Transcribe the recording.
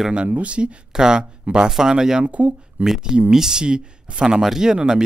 Manerana ny Nosy, ka mba hahafahana ihany koa mety misy fanamarihana na.